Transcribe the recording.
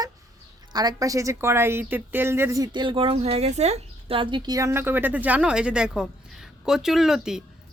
আর এক পাশে এই যে কড়াইতে তেল দিয়ে দিয়েছি, তেল গরম হয়ে গেছে। তো আজকে কী রান্না করবে এটাতে জানো? এই যে দেখো কচুরলতি।